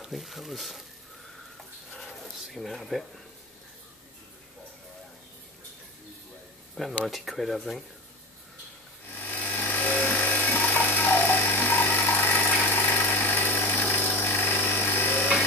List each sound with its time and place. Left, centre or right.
0.0 s speech: centre
2.5 s speech: centre
7.1 s speech: centre
9.1 s a sound: left